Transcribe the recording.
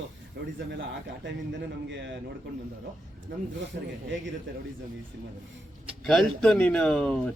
Rowdyism ಎಲ್ಲ ಆ ಟೈಮಿಂದನೇ ನಮಗೆ ನೋಡ್ಕೊಂಡು ಬಂದವರು. ನಮ್ಮ ಧ್ರುವ ಸರ್ಗೆ ಹೇಗಿರುತ್ತೆ ರೌಡಿಸಮ್ ಈ ಸಿನಿಮಾದಲ್ಲಿ? ಕಲ್ಟ್ ನೀನು.